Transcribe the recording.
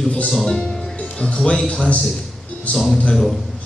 Beautiful song, a Kauai classic, a song entitled.